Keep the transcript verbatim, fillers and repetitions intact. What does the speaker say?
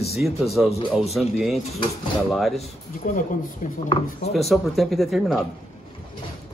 Visitas aos, aos ambientes hospitalares. De quando a quando a suspensão da municipal? Suspensão por tempo indeterminado.